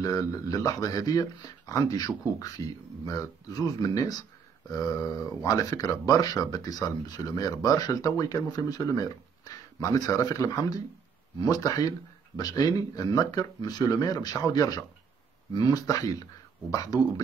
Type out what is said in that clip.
للحظة هذه عندي شكوك في زوز من الناس. وعلى فكرة برشا باتصال monsieur le maire، برشا لتوا يكلموا في monsieur le maire. معناتها رفيق المحمدي مستحيل باش اني ننكر monsieur le maire باش يعاود يرجع، مستحيل. وبحضو.